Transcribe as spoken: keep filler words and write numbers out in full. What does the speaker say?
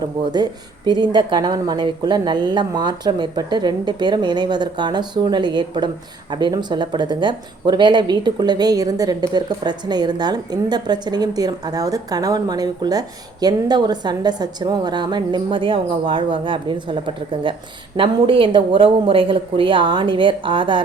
வரும்போது பிரிந்த கணவன் மனைவிக்குள்ள நல்ல மாற்றம் ஏற்பட்டு ரெண்டு பேரும் இணைவதற்கான சூழ்நிலை ஏற்படும் அப்படின்னு சொல்லப்படுதுங்க. ஒருவேளை வீட்டுக்குள்ளவே இருந்து ரெண்டு பேருக்கு பிரச்சனை இருந்தாலும் இந்த பிரச்சனையும் தீரும். அதாவது கணவன் மனைவிக்குள்ள எந்த ஒரு சண்டை சச்சரவும் வராமல் நிம்மதியாக அவங்க வாழ்வாங்க அப்படின்னு சொல்லப்பட்டிருக்குங்க. நம்முடைய இந்த உறவு முறைகளுக்குரிய ஆணிவேர் ஆதார.